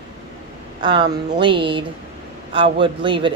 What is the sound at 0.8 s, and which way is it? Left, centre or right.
A woman's voice, centre.